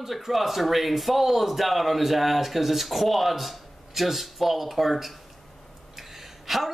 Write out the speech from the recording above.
Across the ring, falls down on his ass because his quads just fall apart. How